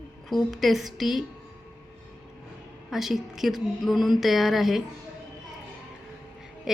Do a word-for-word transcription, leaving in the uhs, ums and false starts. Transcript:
खूप टेस्टी अशी खीर बनवून तयार आहे.